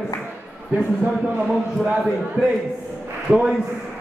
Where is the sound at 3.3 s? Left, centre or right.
Right.